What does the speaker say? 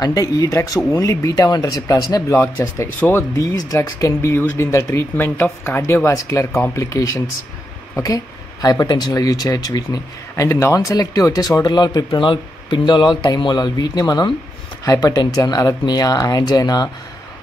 అంటే ఈ drugs only beta 1 రెసెప్టార్స్నే black చేస్తాయి. So these drugs can be used in the treatment of cardiovascular complications. Okay, hyper టెన్షన్లో use చేయొచ్చు వీటిని. And non selective వచ్చే సోటలాల్, ప్రిప్రనాల్, పిండోలాల్, థైమోలాల్, వీటిని మనం hyper tension, అరథ్మియా, angina,